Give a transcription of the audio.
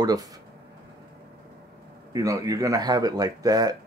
Of, you know, you're going to have it like that.